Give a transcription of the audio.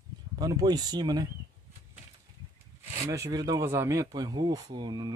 Pra não pôr em cima, né? Mexe, vira, dá um vazamento, põe rufo.